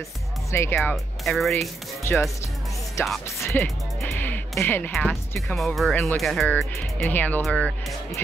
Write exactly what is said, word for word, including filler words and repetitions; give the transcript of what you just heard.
Snake out, everybody just stops and has to come over and look at her and handle her.